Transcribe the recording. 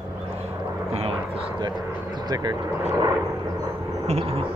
Oh, het is te dik. Te dikker.